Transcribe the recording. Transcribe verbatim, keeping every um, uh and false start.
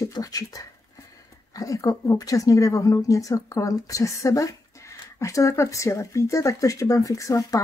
Přitlačit. A jako občas někde vohnout něco kolem přes sebe. Až to takhle přilepíte, tak to ještě budeme fixovat.